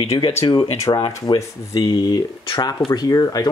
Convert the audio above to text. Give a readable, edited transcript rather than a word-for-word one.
We do get to interact with the trap over here. I don't